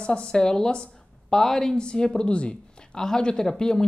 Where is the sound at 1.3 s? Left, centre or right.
Centre.